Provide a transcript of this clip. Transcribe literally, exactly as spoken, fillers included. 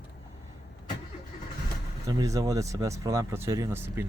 Автомобіль заводиться без проблем, працює рівно, стабільно.